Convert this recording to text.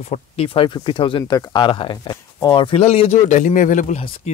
45-50,000 तक आ रहा है। और फिलहाल ये जो दिल्ली में अवेलेबल हस्की।